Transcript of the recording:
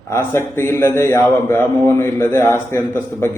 ಆಸಕ್ತಿ ಇಲ್ಲದೆ, ಯಾವ ವ್ಯಾಮೋಹನೂ ಇಲ್ಲದೆ, ಆಸ್ತಿ ಅಂತಸ್ತು ಬಗ್ಗೆ.